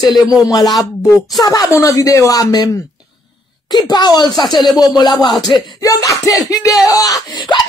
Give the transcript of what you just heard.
Se le moman la bo. Sa pa bon nan videyo a menm. Ki pawòl sa se le moman la pral antre. Yo gate videyo a.